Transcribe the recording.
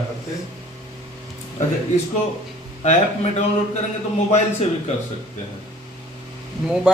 अच्छा, इसको ऐप में डाउनलोड करेंगे तो मोबाइल से भी कर सकते हैं। मोबाइल।